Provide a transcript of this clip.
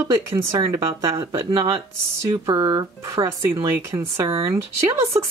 Bit concerned about that, but not super pressingly concerned. She almost looks